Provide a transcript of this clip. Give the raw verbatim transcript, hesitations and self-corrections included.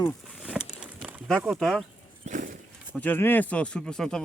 Dakota. Chociaż nie jest to stuprocentowo.